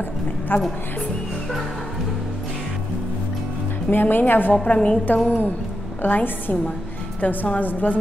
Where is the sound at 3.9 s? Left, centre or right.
Left.